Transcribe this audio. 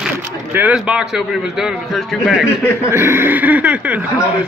Yeah, this box opening was done in the first two packs.